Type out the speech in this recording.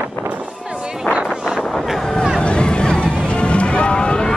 Start waiting here for one.